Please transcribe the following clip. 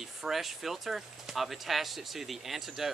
Fresh filter, I've attached it to the Antidote